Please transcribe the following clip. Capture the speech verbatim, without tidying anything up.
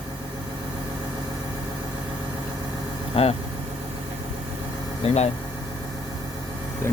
อ่ะ เสียงอะไร